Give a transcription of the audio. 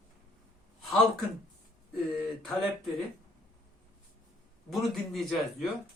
Halkın talepleri, bunu dinleyeceğiz diyor.